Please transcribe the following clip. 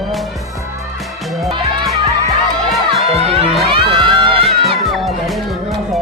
นะครับ นักกีฬาหมายเลข152